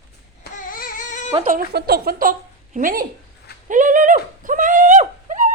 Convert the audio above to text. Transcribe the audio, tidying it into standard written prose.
ฝนตกลูกฝนตกฝนตก เห็นไหมนี่ เร็วเร็วเร็วเข้ามาเร็วเร็ว